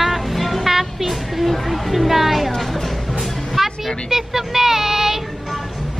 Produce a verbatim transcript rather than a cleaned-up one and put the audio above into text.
Happy Cinco de Mayo. Happy fifth of May.